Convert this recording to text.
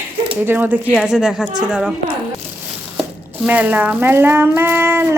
এটার মধ্যে কি আছে দেখাচ্ছি, দাঁড়াও। মেলা মেলা মেলা।